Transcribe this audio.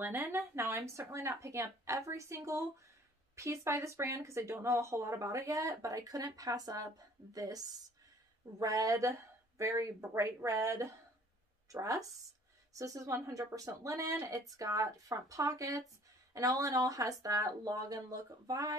Linen. Now, I'm certainly not picking up every single piece by this brand because I don't know a whole lot about it yet, but I couldn't pass up this red, very bright red dress. So this is 100% linen. It's got front pockets, and all in all has that lagenlook vibe.